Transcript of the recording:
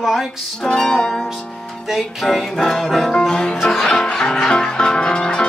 Like stars, they came out at night.